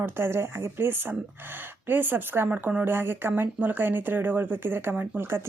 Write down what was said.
ನೋಡ್ತಾ ಇದ್ದರೆ ಹಾಗೆ please please subscribe ಮಾಡ್ಕೊಂಡು ನೋಡಿ. ಹಾಗೆ ಕಮೆಂಟ್ ಮೂಲಕ ಏನಿತರ ವಿಡಿಯೋಗಳು ಬೇಕಿದ್ರೆ ಕಮೆಂಟ್ ಮೂಲಕ.